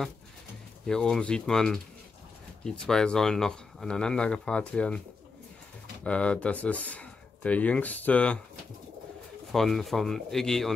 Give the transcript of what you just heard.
Hier oben sieht man, die zwei sollen noch aneinander gepaart werden. Das ist der jüngste von Iggy und